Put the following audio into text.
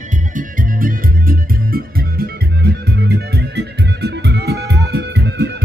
(no speech)